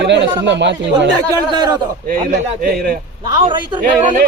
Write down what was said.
ಸುಮ್ಮನೆ ಮಾತು. ಒಂದೇ ಕೇಳ್ತಾ ಇರೋದು. ನಾವು ರೈತರು.